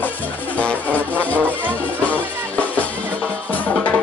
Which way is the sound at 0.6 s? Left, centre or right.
Left.